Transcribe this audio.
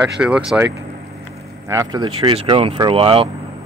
Actually looks like after the tree's grown for a while.